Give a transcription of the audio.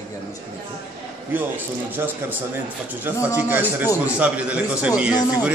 Che hanno scritto? Io sono già scarsamente, faccio già fatica a essere responsabile delle cose mie. No.